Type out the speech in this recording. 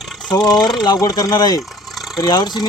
सव्वावर लागवड करणार आहे. तर यावर्षी मी.